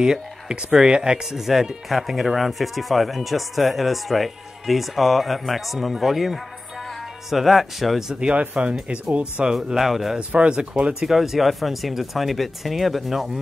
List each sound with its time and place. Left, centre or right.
0.0 s speech: centre
1.2 s speech: centre
7.2 s speech: centre
8.2 s speech: right
9.8 s speech: centre
10.1 s speech: right
10.9 s speech: centre